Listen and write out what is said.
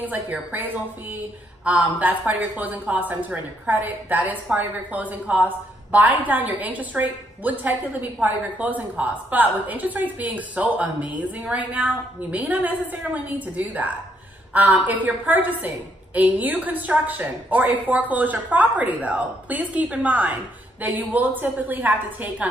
Like your appraisal fee, that's part of your closing costs. Time to run your credit, that is part of your closing costs. Buying down your interest rate would technically be part of your closing costs, but with interest rates being so amazing right now, you may not necessarily need to do that. If you're purchasing a new construction or a foreclosure property though, please keep in mind that you will typically have to take on